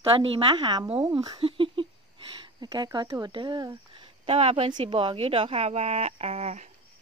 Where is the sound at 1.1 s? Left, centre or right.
Centre.